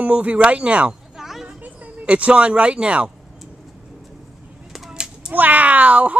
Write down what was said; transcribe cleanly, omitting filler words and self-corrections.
Movie right now. It's on right now. Wow!